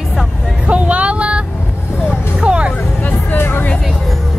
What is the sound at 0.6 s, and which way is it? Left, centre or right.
Music, right.